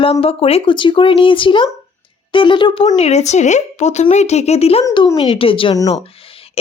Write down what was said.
লম্বা করে কুচি করে নিয়েছিলাম। তেলের উপর নেড়ে ছেড়ে প্রথমেই ঢেকে দিলাম 2 মিনিটের জন্য।